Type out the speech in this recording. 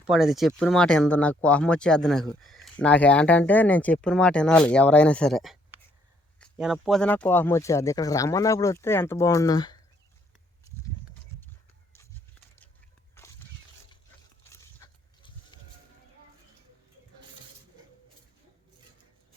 పడేది చెప్పిన మాట ఎంత నాకు కోపం వచ్చేది. నాకు ఏంటంటే నేను చెప్పిన మాట వినాలి ఎవరైనా సరే. వినకపోతే నాకు కోపం వచ్చేది. ఇక్కడికి రమ్మన్నప్పుడు వస్తే ఎంత బాగుండు.